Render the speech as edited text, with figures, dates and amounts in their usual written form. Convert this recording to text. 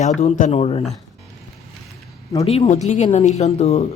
ಯಾವುದು ಅಂತ ನೋಡೋಣ. ನೋಡಿ, ಮೊದಲಿಗೆ ನಾನು ಇಲ್ಲೊಂದು